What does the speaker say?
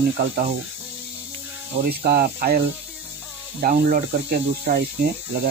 निकालता हूँ और इसका फाइल डाउनलोड करके दूसरा इसमें लगा।